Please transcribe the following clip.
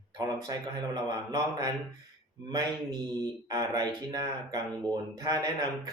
ท้องลำไส้ก็ให้ระมัดระวัง นอกนั้นไม่มีอะไรที่น่ากังวล ถ้าแนะนำ